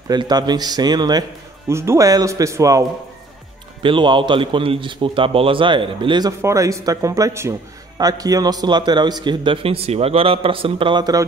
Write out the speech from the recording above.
Para ele estar vencendo, né, os duelos, pessoal, pelo alto ali quando ele disputar bolas aéreas, beleza? Fora isso, tá completinho. Aqui é o nosso lateral esquerdo defensivo. Agora passando para a lateral.